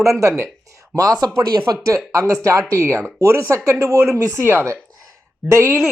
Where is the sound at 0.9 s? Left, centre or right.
Right.